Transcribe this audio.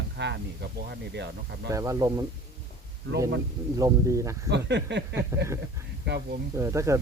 งคานี่กับบ่ทันนี่แล้วเนาะครับเนาะ แต่ว่าลมมัน ลมมัน เย็นลมดีนะ ครับผม เออถ้าเกิด